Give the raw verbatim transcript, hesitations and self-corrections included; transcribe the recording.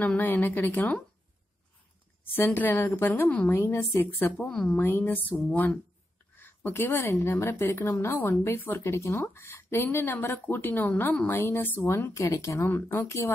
என்ன கிடைக்கணும்? சென்டர் என்ன இருக்கு பாருங்க, மைனஸ் எக்ஸ், அப்போ மைனஸ் ஒன். ஓகேவா? ரெண்டு நம்பரை பெருக்கணும்னா one by four கிடைக்கணும். ரெண்டு நம்பரை கூட்டினோம்னா மைனஸ் ஒன் கிடைக்கணும். ஓகேவா?